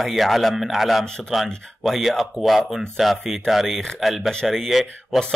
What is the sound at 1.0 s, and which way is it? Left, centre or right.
Speech, centre.